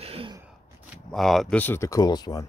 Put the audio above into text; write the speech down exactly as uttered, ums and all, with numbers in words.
Uh, this is the coolest one.